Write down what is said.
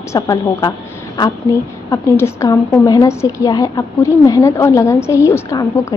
सफल होगा। आपने अपने जिस काम को मेहनत से किया है, आप पूरी मेहनत और लगन से ही उस काम को।